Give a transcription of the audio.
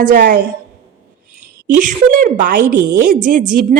যায়। স্কুলের বাইরে যে।